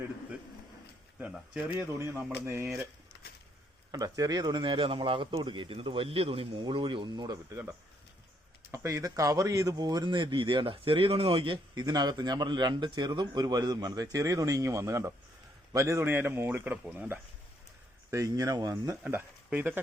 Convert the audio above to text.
എടുത്ത് കണ്ട ചെറിയ തുണി നമ്മൾ നേരെ കണ്ട, ചെറിയ തുണി നേരെ നമ്മൾ അകത്തോട്ട് കയറ്റി. എന്നിട്ട് വലിയ തുണി മുകൾ വഴി ഒന്നുകൂടെ വിട്ട് കണ്ടോ. അപ്പം ഇത് കവർ ചെയ്ത് പോരുന്ന രീതി കണ്ട. ചെറിയ തുണി നോക്കിയേ, ഇതിനകത്ത് ഞാൻ പറഞ്ഞ രണ്ട് ചെറുതും ഒരു വലുതും വേണം. ചെറിയ തുണി ഇങ്ങനെ വന്ന് കണ്ടോ, വലിയ തുണി അതിന്റെ മുകളിൽ കൂടെ പോകുന്നു കണ്ടോ. ഇങ്ങനെ വന്ന് കണ്ടോ. അപ്പം ഇതൊക്കെ.